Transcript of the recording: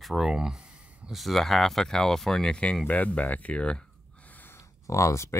Room. This is a half a California king bed back here. It's a lot of space.